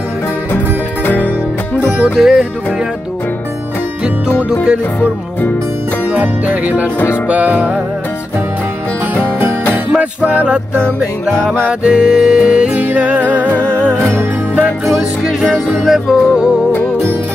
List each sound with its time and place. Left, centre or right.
1.0 s music: left
2.0 s music: centre
4.4 s music: centre
9.1 s music: right
9.9 s music: centre
11.8 s music: centre
13.5 s music: left
14.9 s music: centre